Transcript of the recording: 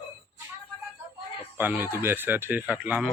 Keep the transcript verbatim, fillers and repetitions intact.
પપ્પાનું એ તો બેસ્યા છે ખાટલામાં.